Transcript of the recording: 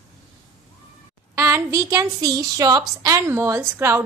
And we can see shops and malls crowded.